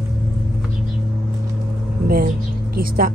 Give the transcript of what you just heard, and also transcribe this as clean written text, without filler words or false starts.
Vean, aquí está.